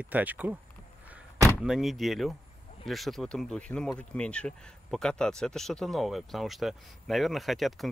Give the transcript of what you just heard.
Тачку на неделю или что-то в этом духе, ну, может быть, меньше, покататься. Это что-то новое, потому что, наверное, хотят.